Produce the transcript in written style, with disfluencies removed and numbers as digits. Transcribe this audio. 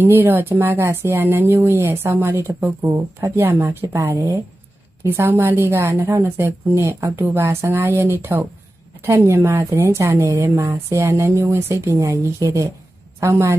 ဒီနေ့တော့ကျမကဆရာနန်းမျိုးဝင်းရဲ့ဆောင်းပါးလေးတစ်ပုဒ်ကိုဖတ်ပြမှာဖြစ်ပါတယ်။ဒီဆောင်းပါးလေးက2020ခုနှစ်အောက်တိုဘာ15ရက်နေ့ထုတ်အထက်မြန်မာသတင်းဂျာနယ်ထဲမှာဆရာနန်းမျိုးဝင်းစိတ်ပညာရေးခဲ့တဲ့ဆောင်းပါး